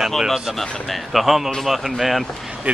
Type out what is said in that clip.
The home of the Muffin Man. The home of the Muffin Man. It